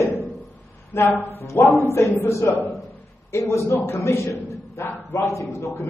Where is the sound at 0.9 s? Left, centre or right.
Left.